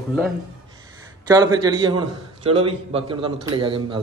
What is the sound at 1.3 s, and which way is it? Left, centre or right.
A man's voice, centre.